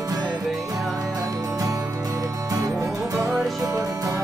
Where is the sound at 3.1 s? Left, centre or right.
Right.